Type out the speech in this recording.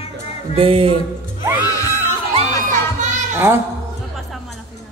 De... ¿Ah? No pasamos a la final.